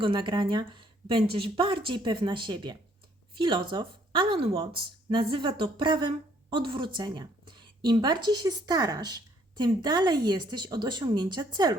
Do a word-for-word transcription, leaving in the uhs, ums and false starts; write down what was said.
Nagrania będziesz bardziej pewna siebie. Filozof Alan Watts nazywa to prawem odwrócenia. Im bardziej się starasz, tym dalej jesteś od osiągnięcia celu.